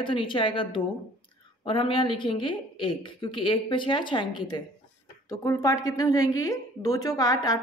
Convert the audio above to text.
तो नीचे आएगा 2 और हम यहाँ लिखेंगे 1, क्योंकि 1 पे 6 छायांकित है। तो कुल पार्ट कितने हो जाएंगे? 2 चौक 8, 8।